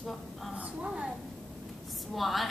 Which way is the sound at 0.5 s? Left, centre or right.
Centre.